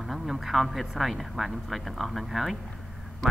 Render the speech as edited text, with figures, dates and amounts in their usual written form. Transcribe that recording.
ហ្នឹងខ្ញុំ count ភេទស្រីណាបាទខ្ញុំ select ទាំងអស់ហ្នឹងហើយ។